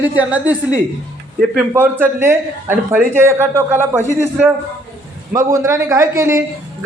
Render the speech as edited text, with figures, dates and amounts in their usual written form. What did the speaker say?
त्यांना दिसली. ते पिंपावर चढले आणि फळीच्या एका टोकाला भजी दिसलं. मग उंदराने घाय केली.